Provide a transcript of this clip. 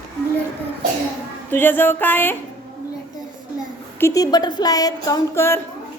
तुझ्याजवळ काय आहे? किती बटरफ्लाय आहेत? काउंट कर.